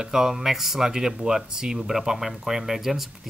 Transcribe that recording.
Kalau next selanjutnya buat si beberapa meme coin legend seperti